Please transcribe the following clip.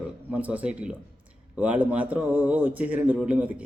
మన సొసైటీలో. వాళ్ళు మాత్రం వచ్చేసారండి రోడ్ల మీదకి.